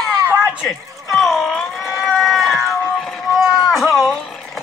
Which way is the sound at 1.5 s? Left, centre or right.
Centre.